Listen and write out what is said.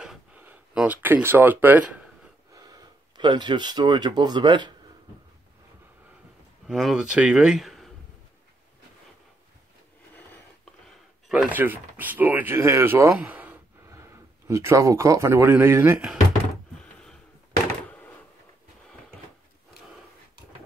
Nice king size bed. Plenty of storage above the bed. Another TV. Plenty of storage in here as well. There's a travel cot for anybody needing it.